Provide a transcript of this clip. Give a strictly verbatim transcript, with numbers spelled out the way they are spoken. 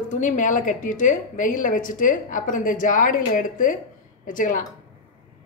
துணி மேலே கட்டிட்டு வெயிலில் வச்சுட்டு அப்புறம் இந்த ஜாடியில் எடுத்து வச்சுக்கலாம்.